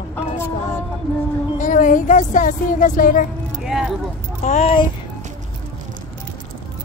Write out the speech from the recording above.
That's bad. Anyway, you guys, see you guys later. Yeah. Bye.